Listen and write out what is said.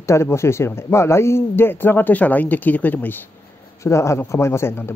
Twitter で募集してるので、まあ、LINE で繋がってる人は LINE で聞いてくれてもいいし、それは、構いません。なんでも。